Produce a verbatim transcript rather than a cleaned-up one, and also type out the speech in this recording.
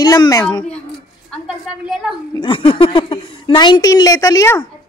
नीलम मैं हूँ। अंकल का भी ले लो। नाइनटीन ले तो लिया।